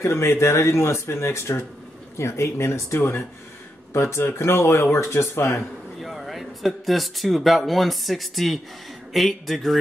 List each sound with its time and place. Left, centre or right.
0.0 s speech: left
5.9 s speech: centre